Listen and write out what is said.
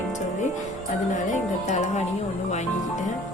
சொல்லி அதனால இந்த தலகாணியும் ஒன்று வாங்கிக்கிட்டேன்.